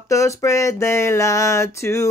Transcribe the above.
The spread, they lied to.